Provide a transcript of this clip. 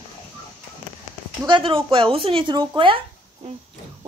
누가 들어올 거야? 오순이 들어올 거야? 응.